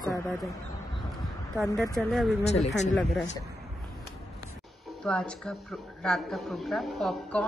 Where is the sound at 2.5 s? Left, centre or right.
Centre.